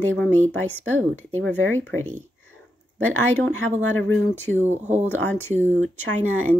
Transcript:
They were made by Spode. They were very pretty. But I don't have a lot of room to hold onto china and